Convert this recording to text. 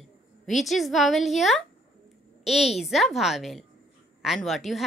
Which is vowel here? A is a vowel. And what you have